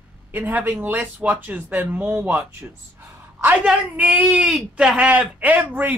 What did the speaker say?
in having less watches than more watches. I don't need to have every